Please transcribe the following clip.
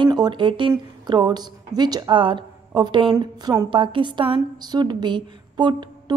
Or 18 crores which are obtained from Pakistan should be put to.